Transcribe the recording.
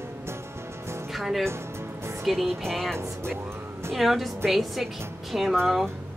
Kind of skinny pants with, you know, just basic camo.